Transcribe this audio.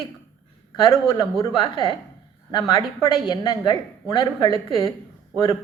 கருவூலம் உருவாக நம் அடிப்படை எண்ணங்கள், உணர்வுகளுக்கு ஒரு.